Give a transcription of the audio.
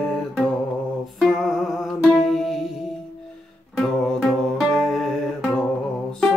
Do, Fa, Mi, Do, Do, Re, Do,